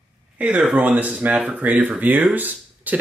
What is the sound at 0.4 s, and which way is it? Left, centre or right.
Speech, right.